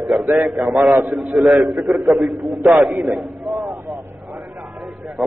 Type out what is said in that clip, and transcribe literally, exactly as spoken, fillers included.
कर दें कि हमारा सिलसिला फिक्र कभी टूटा ही नहीं।